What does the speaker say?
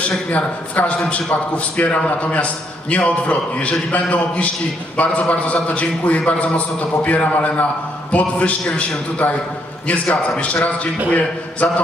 Wszechmiar w każdym przypadku wspierał, natomiast nie odwrotnie. Jeżeli będą obniżki, bardzo, bardzo za to dziękuję i bardzo mocno to popieram, ale na podwyżkę się tutaj nie zgadzam. Jeszcze raz dziękuję za to.